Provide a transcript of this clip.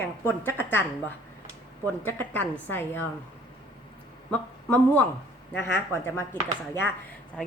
งป่นจักจั่นบ่ ป่นจักจั่นใส่ มะม่วงนะคะก่อนจะมากินกับสาวย่าสาว